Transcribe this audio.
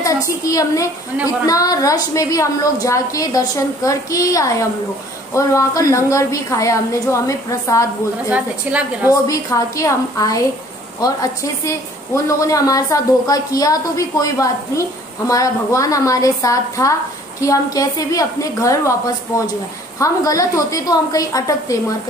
अच्छी की हमने, इतना रश में भी हम लोग जाके दर्शन करके ही आए हम लोग, और वहाँ का लंगर भी खाया हमने, जो हमें प्रसाद बोलते हैं वो भी खा के हम आए। और अच्छे से उन लोगों ने हमारे साथ धोखा किया तो भी कोई बात नहीं, हमारा भगवान हमारे साथ था कि हम कैसे भी अपने घर वापस पहुंच गए। हम गलत होते तो हम कहीं अटकते मर।